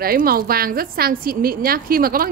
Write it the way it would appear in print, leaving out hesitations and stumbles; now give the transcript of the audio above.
Đấy, màu vàng rất sang xịn mịn nhá. Khi mà các bác